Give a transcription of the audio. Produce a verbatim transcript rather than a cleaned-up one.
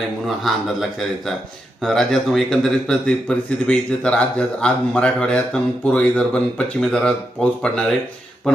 म्हणून हा अंदाज लक्षात घ्यायचा. राज्यात एकंदरीत परिस्थिती परिस्थिती बघितली तर आज आज मराठवाड्यात आणि पूर्व विदर्भ आणि पश्चिम विदर्भात पाऊस पडणार आहे. पण.